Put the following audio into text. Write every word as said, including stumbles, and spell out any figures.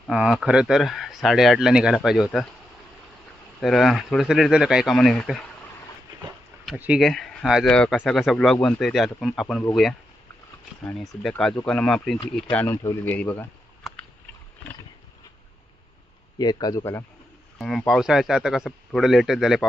अं, खरं तर साडेआठला निघायला पाहिजे होतं, तर अं, थोडंसं लेट झालं काही कामानिमित्त. तर ठीक आहे, आज अं, कसा कसा ब्लॉग बनतो आहे ते आता पण आपण बघूया. आणि सध्या काजू कलम आपण इथे इथे आणून ठेवलेली आहे, ही बघा, असे. ही आहेत काजू कलम. मग पावसाळ्याचं आता कसं थोडं लेटच झालं.